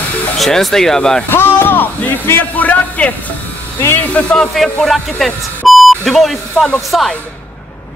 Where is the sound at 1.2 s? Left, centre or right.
Left.